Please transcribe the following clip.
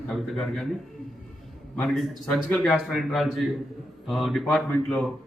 కవిత గారు కానీ, మనకి సర్జికల్ గ్యాస్ట్రోఎంట్రాలజీ డిపార్ట్మెంట్లో.